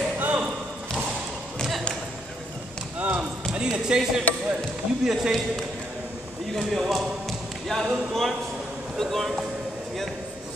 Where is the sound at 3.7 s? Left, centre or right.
Centre.